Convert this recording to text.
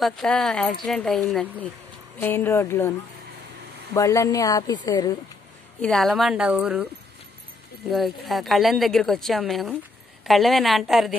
పక్క యాక్సిడెంట్ అయిందండి మెయిన్ రోడ్లోని. బళ్ళన్నీ ఆపేశారు. ఇది అలమండ ఊరు. ఇక్కడ కళ్ళెం దగ్గరికి వచ్చాము మేము. కళ్ళమేనా అంటారు.